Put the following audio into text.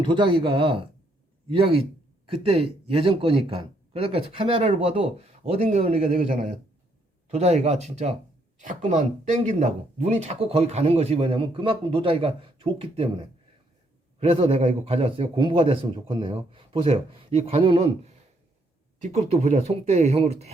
도자기가 유약이 그때 예전 거니까. 그러니까 카메라를 봐도 어딘가 보니까 되잖아요. 도자기가 진짜 자꾸만 땡긴다고. 눈이 자꾸 거기 가는 것이 뭐냐면 그만큼 도자기가 좋기 때문에. 그래서 내가 이거 가져왔어요. 공부가 됐으면 좋겠네요. 보세요. 이 관요는 뒷급도 보자. 송대형으로.